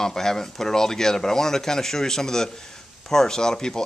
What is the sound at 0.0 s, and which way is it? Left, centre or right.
Speech, centre.